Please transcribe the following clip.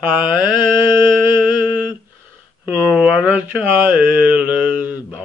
When a child is born.